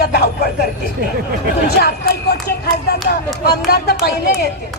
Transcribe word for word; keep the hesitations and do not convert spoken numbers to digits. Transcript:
धावपळ करते. तुमचे अक्कलकोटचे खासदार तर, आमदार तर पहिले येते.